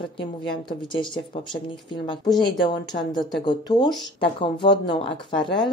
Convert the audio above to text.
Mówiłam, to widzieliście w poprzednich filmach. Później dołączyłam do tego tusz, taką wodną akwarelę.